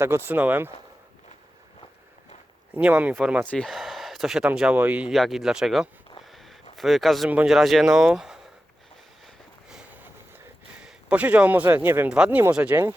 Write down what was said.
Tak odsunąłem. Nie mam informacji, co się tam działo i jak i dlaczego. W każdym bądź razie, no, posiedział może, nie wiem, 2 dni, może dzień.